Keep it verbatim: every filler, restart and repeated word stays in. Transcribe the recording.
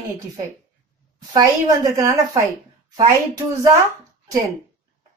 Eighty five. Five வந்திருக்கனால five. Five twos are ten.